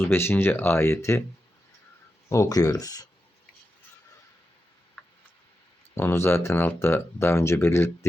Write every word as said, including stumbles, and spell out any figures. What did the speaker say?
Beşinci ayeti okuyoruz. Onu zaten altta daha önce belirttiğim.